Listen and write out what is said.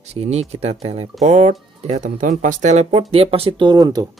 Sini kita teleport ya teman-teman. Pas teleport dia pasti turun tuh.